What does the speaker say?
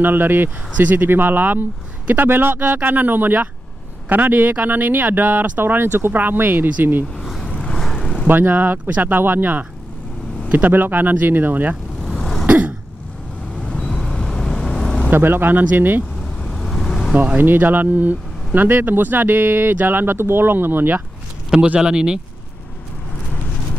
Dari CCTV malam. Kita belok ke kanan teman ya. Karena di kanan ini ada restoran yang cukup ramai di sini. Banyak wisatawannya. Kita belok kanan sini teman ya. Kita belok kanan sini. Oh, ini jalan nanti tembusnya di Jalan Batu Bolong teman ya. Tembus jalan ini.